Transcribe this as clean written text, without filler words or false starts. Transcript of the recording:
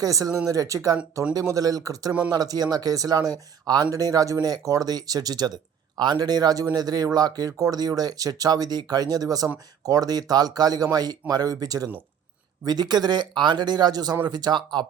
കേസിൽ നിന്ന് രക്ഷിക്കാൻ തൊണ്ടിമുതലിൽ കൃത്രിമം നടത്തിയെന്ന കേസിലാണ് ആന്റണി രാജുവിനെ കോടതി ശിക്ഷിച്ചത്. ആന്റണി രാജുവിനെതിരെയുള്ള കീഴ്ക്കോടതിയുടെ ശിക്ഷാവിധി കഴിഞ്ഞ ദിവസം കോടതി താൽക്കാലികമായി മരവിപ്പിച്ചിരുന്നു. വിധിക്കെതിരെ ആന്റണി രാജു സമർപ്പിച്ച